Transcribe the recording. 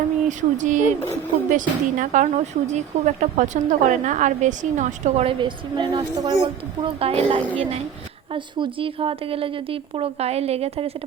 আমি সুজি খুব বেশি দিই না, কারণ ও সুজি খুব একটা পছন্দ করে না, আর বেশি নষ্ট করে, বেশি মানে নষ্ট করে বলতে পুরো গায়ে লাগিয়ে নেয়। আর সুজি খাওয়াতে গেলে যদি পুরো গায়ে লেগে থাকে সেটা।